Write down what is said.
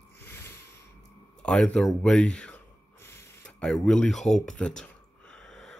Either way, I really hope that